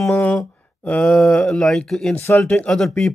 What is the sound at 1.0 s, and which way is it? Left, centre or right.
Speech, centre.